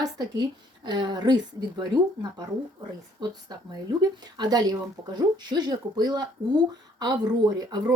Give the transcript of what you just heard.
Таки рис відварю на пару рис. От так, мої любі. А далі я вам покажу, що ж я купила у Аврорі.